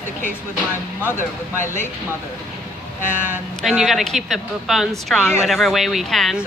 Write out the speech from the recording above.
The case with my mother, with my late mother. And you got to keep the bones strong, whatever way we can.